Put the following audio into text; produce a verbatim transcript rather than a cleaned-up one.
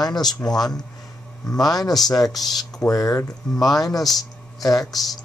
Minus one minus x squared minus x.